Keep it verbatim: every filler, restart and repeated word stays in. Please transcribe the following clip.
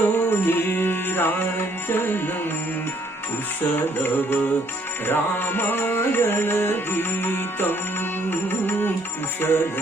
Neeranjanam Kushalava Ramayana Geetam Kushala.